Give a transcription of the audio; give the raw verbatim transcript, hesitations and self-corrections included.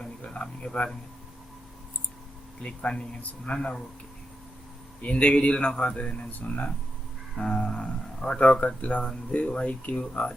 பண்ணிக்கலாம். இங்கே பாருங்கள், கிளிக் பண்ணீங்கன்னு சொன்னால் நான் ஓகே. இந்த வீடியோவில் நான் பார்த்தது என்னென்னு சொன்னால், ஆட்டோ கட்டில் வந்து ஒய்கியூஆர்.